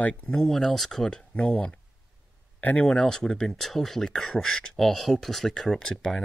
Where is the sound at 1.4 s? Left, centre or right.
Left.